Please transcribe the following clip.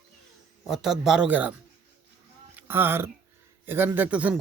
অর্থাৎ 12 গ্রাম। আর এখানে দেখতেছেন।